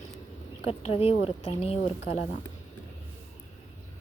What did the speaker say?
கட்டுறதே ஒரு தனி ஒரு கலை தான்.